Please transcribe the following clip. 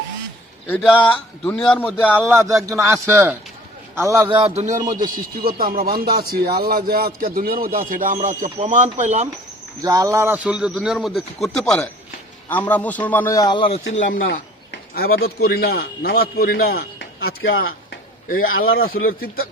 এটা দুনিয়ার মধ্যে আল্লাহ যে একজন আছে, আল্লাহ যা দুনিয়ার মধ্যে সৃষ্টিকর্তা, আমরা বান্দা আছি, আল্লাহ যে আজকে দুনিয়ার মধ্যে আছে, এটা আমরা আজকে প্রমাণ পাইলাম যে আল্লাহ রাসুল যে দুনিয়ার মধ্যে কি করতে পারে। আমরা মুসলমান হয়ে আল্লাহরে চিনলাম না, আবাদত করি না, নামাজ পড়ি না। আজকে এই আল্লাহ রাসুলের চিন্তা।